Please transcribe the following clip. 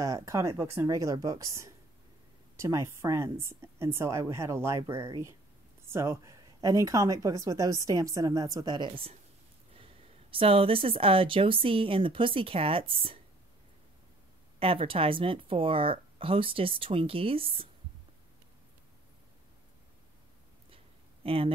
Comic books and regular books to my friends. And so I had a library. So any comic books with those stamps in them, that's what that is. So this is Josie and the Pussycats advertisement for Hostess Twinkies. And